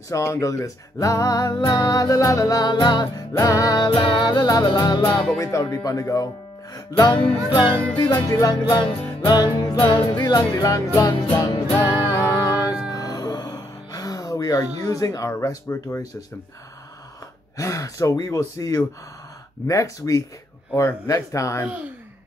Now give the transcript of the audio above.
Song goes like this. La, la, la, la, la, la, la, la, la, la, la, la, la, la. But we thought it'd be fun to go. Lungs, lungs, lungs, lungs, lungs, lungs, lungs, lungs, lungs, lungs, lungs, lungs. We are using our respiratory system. So we will see you next week or next time.